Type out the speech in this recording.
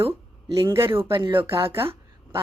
లింగ రూపంలో కాక.